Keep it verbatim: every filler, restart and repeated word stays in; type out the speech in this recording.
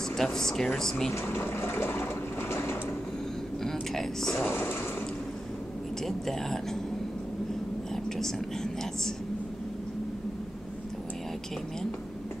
Stuff scares me. Okay, so we did that. That doesn't, and that's the way I came in.